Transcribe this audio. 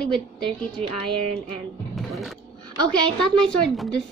With 33 iron and 4. Okay, I thought my sword.